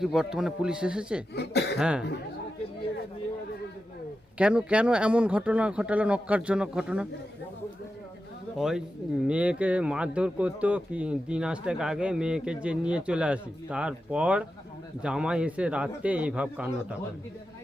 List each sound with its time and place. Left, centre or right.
0.0 s speech: centre
1.4 s speech: left
1.8 s speech: centre
4.4 s speech: centre
8.5 s speech: centre